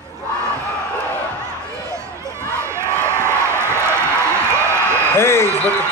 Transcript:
Hayes with the